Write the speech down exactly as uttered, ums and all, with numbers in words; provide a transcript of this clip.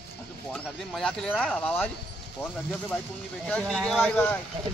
तो फोन कर दिया, मजाक ले रहा है बाबा जी, फोन कर दिया कि भाई पूंजी बेचा, ठीक है भाई भाई।